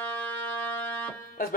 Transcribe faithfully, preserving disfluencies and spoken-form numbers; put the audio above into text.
That's